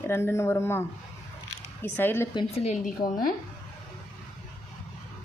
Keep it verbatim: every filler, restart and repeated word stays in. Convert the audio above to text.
ரெண்டுன்னு வருமா? சைடில் பென்சில் எழுதிக்கோங்க.